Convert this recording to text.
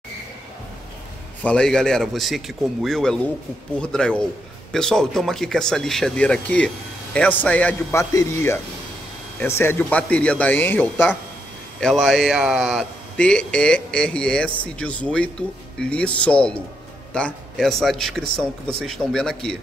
Fala aí, galera, você que como eu é louco por drywall. Pessoal, estamos aqui com essa lixadeira aqui. Essa é a de bateria. Essa é a de bateria da Einhell, tá? Ela é a TERS 18 Li Solo, tá? Essa é a descrição que vocês estão vendo aqui.